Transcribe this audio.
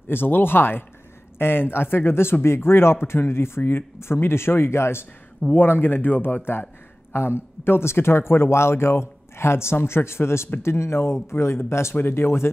is a little high, and I figured this would be a great opportunity for me to show you guys what I'm going to do about that. Built this guitar quite a while ago, had some tricks for this, but didn't know really the best way to deal with it.